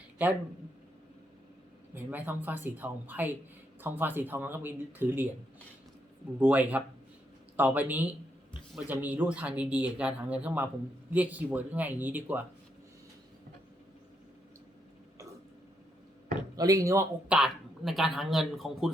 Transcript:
แล้ว เห็นไหมท้องฟ้าสีทองไพ่ท้องฟ้าสีทองแล้วก็มีถือเหรียญ รวยครับ ต่อไปนี้ มันจะมีลู่ทางดีๆกับการหาเงินเข้ามาผมเรียก keyword ง่ายอย่างนี้ดีกว่า เราเรียกอย่างนี้ว่าโอกาสในการหาเงินของคุณ